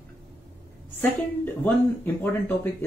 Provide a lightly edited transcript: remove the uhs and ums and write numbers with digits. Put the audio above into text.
Second one important topic